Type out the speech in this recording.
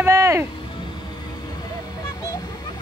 Bebé.